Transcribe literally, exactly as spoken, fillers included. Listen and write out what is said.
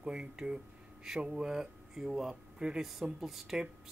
Going to show uh, you a pretty simple steps.